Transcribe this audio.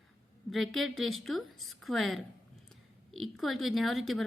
Bracket raise to square equal to ಇದನ್ನ ಯಾವ ರೀತಿ.